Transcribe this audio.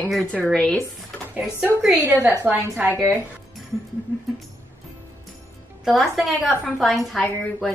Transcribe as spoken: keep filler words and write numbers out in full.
Tiger to race. They're so creative at Flying Tiger. The last thing I got from Flying Tiger was